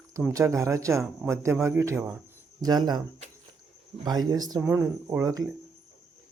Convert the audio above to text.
तुमच्या घराच्या मध्यभागी ठेवा, ज्याला बाह्यस्त्र म्हणून ओळखले.